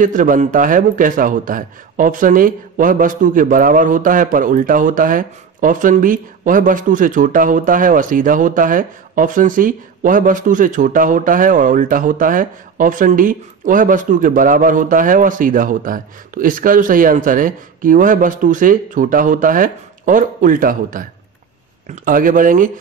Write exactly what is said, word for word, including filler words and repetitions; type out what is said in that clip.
चित्र बनता है वो कैसा होता है? ऑप्शन ए वह वस्तु के बराबर होता है पर उल्टा होता है। ऑप्शन बी वह वस्तु से छोटा होता है और सीधा होता है। ऑप्शन सी वह वस्तु से छोटा होता है और उल्टा होता है। ऑप्शन डी वह वस्तु के बराबर होता है और सीधा होता है। तो इसका जो सही आंसर है कि वह वस्तु से छोटा होता है और उल्टा होता है। आगे बढ़ेंगे।